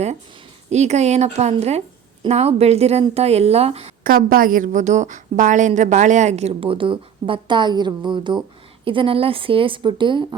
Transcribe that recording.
ಈಗ ಏನಪ್ಪ ಅಂದರೆ, ನಾವು ಬೆಳೆದಿರೋಂಥ ಎಲ್ಲ ಕಬ್ಬಾಗಿರ್ಬೋದು, ಬಾಳೆ ಅಂದರೆ ಬಾಳೆ ಆಗಿರ್ಬೋದು, ಭತ್ತ ಆಗಿರ್ಬೋದು, ಇದನ್ನೆಲ್ಲ ಸೇರಿಸ್ಬಿಟ್ಟು.